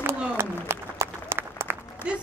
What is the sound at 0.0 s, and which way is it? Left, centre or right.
Applause, right.